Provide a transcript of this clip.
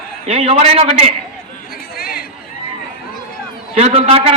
ఎవరైనా ఒకటి చేతులు తాక.